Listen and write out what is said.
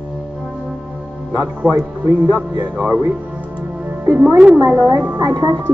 Not quite cleaned up yet, are we? Good morning, my lord. I trust